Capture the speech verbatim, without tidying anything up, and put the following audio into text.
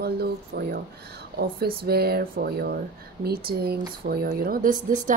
Look, for your office wear, for your meetings, for your, you know, this this.